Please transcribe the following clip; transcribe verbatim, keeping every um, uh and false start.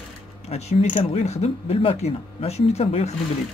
هادشي ملي تنبغي نخدم بالماكينه، ماشي ملي تنبغي نخدم باليد.